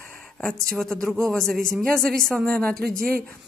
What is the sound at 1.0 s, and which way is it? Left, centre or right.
Speech, right.